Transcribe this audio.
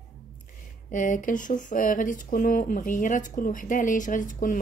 كنشوف غادي تكونوا مغيرات، كل وحده علاش غادي تكون.